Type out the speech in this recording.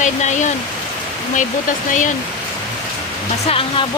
Na yon. May butas na yon. Basa ang habol.